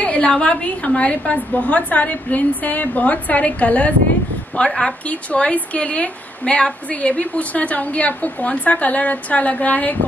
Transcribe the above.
अलावा भी हमारे पास बहुत सारे प्रिंट्स हैं, बहुत सारे कलर्स हैं और आपकी चॉइस के लिए मैं आपसे ये भी पूछना चाहूँगी आपको कौन सा कलर अच्छा लग रहा है,